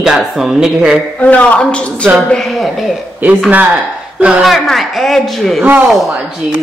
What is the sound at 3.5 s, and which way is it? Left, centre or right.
Speech, right.